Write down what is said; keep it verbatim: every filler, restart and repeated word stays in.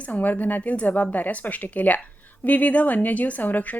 संवर्धनातील जबाबदाऱ्या स्पष्ट केल्या. विविध वन्यजीव संरक्षण.